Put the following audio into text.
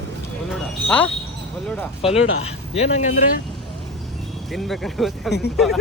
ಹಾ, ಫಲೂಡ. ಏನಂಗಂದ್ರೆ? ತಿನ್ಬೇಕಾದ್ರೆ.